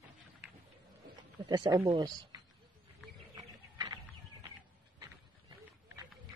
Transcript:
Ito sa ubos.